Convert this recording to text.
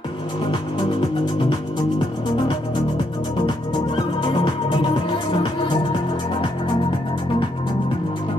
(no speech)